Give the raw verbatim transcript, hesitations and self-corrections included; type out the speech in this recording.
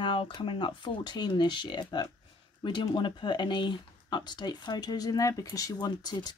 Now coming up fourteen this year, but we didn't want to put any up-to-date photos in there because she wanted to